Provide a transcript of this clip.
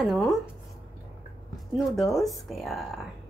Noodles. Kaya,